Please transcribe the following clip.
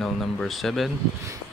Number 7.